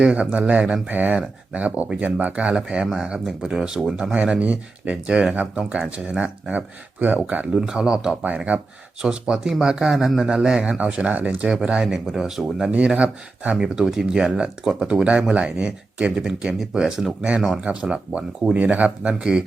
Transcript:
อร์ครับนัดแรกนั้นแพ้นะครับออกไปเยือนบาก้าและแพ้มาครับ1-0ทำให้นัดนี้เรนเจอร์นะครับต้องการชัยชนะนะครับเพื่อโอกาสลุ้นเข้ารอบต่อไปนะครับส่วนสปอร์ติ้งบาก้านั้นในนัดแรกนั้นเอาชนะเรนเจอร์ไปได้1-0นัดนี้นะครับถ้ามีประตูทีมเยือนและกดประตูได้เมื่อไหร่นี้เกมจะเป็นเกมที่เปิดสนุกแน่นอนครับสำหรับบอลคู่นี้นะครับนั่นคือ